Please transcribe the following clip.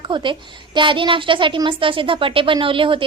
दाखवते. त्याआधी नाश्त्यासाठी मस्त असे धपाटे बनवले होते.